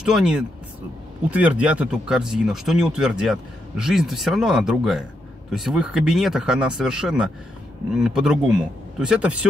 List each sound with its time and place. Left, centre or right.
0.0 s speech: centre